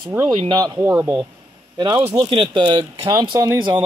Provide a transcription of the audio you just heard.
It's really not horrible. And I was looking at the comps on these.